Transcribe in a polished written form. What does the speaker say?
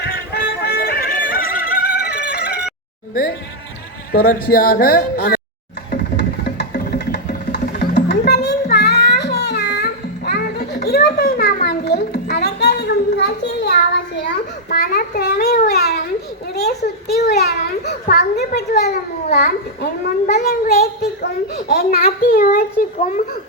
தொடர்ச்சியாக முன்பள்ளியின் பாராக நான் எனது 25ஆம் ஆண்டில் நடக்க இருக்கும் நிகழ்ச்சியில் யாவற்றிலும் மன திறமையுடனும் இதய சுத்தியுடனும் பங்கு பெற்றுவதன் மூலம் என் முன்பள்ளியின் உயர்த்திக்கும் என் நாட்டின் வளர்ச்சிக்கும்.